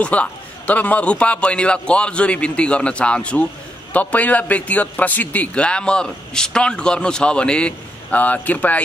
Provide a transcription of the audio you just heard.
दुख्ला। तर म रूपा बहिनीलाई करजोरी बिन्ती गर्न चाहन्छु, तपाईँलाई व्यक्तिगत प्रसिद्धि, ग्ल्यामर, स्टन्ट गर्नु छ भने कृपया।